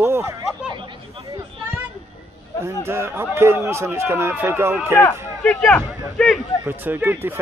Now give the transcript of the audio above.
And Hopkins, and it's gone out for a goal kick. But good defence.